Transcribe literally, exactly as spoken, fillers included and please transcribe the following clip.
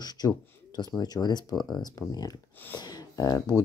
To smo već ovdje spomenuli.